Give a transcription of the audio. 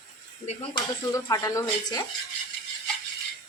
দেখুন কত সুন্দর ফাটানো হয়েছে।